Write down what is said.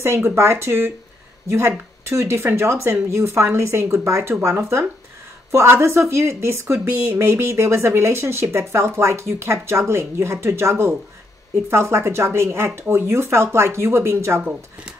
Saying goodbye to, you had two different jobs and you finally saying goodbye to one of them. For others of you, this could be maybe there was a relationship that felt like you kept juggling. You had to juggle. It felt like a juggling act, or you felt like you were being juggled.